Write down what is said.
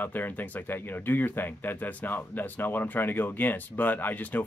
Out there and things like that. You know, do your thing. That's not what I'm trying to go against. But I just know